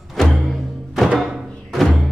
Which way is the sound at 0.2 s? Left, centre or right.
Centre.